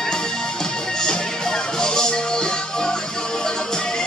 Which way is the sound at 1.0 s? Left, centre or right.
Left.